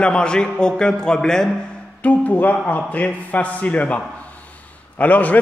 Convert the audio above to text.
À manger, aucun problème. Tout pourra entrer facilement. Alors, je vais